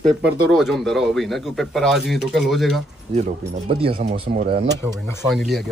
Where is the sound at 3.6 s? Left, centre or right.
Centre.